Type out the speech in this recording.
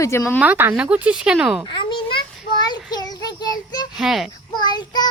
হয়েছে মাম্মা, কান্না করছিস কেন? আমি না বল খেলতে খেলতে বলটা।